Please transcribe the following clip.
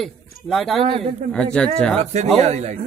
Light आई नहीं। अच्छा। कब से नहीं आ रही लाइट?